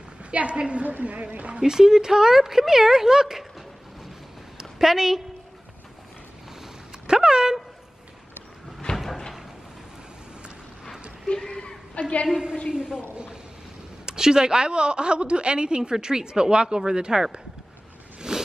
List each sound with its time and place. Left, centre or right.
0.2 s a woman's voice: right
1.6 s speech: centre
4.7 s speech: centre
7.1 s a woman's voice: right
8.9 s door: centre
11.3 s a sound: left
11.9 s a woman's voice: left
12.6 s a woman's voice: right
13.1 s a sound: right
14.0 s a woman's voice: right
18.3 s zipper: right